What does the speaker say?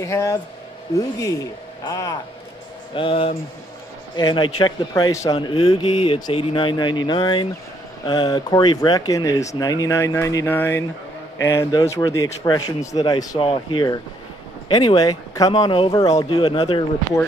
Have Oogie. And I checked the price on Oogie. It's $89.99. Corryvreckan is $99.99. And those were the expressions that I saw here. Anyway, come on over. I'll do another report.